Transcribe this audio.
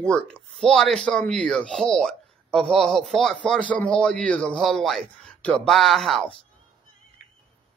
Worked 40-some years hard of her 40-some hard years of her life to buy a house.